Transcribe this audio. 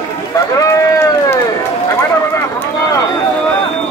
まだまだそのまま。